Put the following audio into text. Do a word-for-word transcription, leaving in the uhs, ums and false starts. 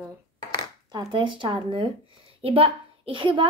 Ta, to jest czarny. I, ba- i chyba.